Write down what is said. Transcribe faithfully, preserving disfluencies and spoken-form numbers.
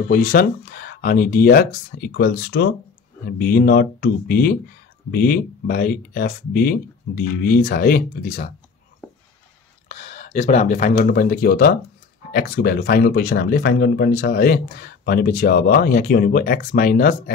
Position अनि dx equals to V naught to V V by F B dv छ है। यति छ। यसबाट हामीले फाइन्ड गर्नुपर्ने त के हो त? एक्सको value, final position हामीले फाइन्ड गर्नुपर्ने छ है। भनेपछि अब यहाँ के हुने भयो? X minus.